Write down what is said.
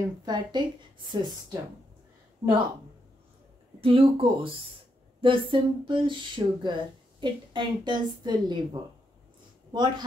Lymphatic system. Now, glucose, the simple sugar, it enters the liver. What